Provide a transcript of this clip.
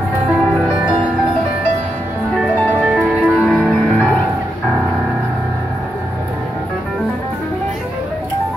(no speech)